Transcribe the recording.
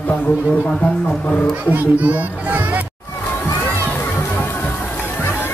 Panggung kehormatan nomor undi 2.